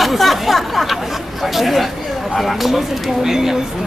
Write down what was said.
Mañana a las 11:30.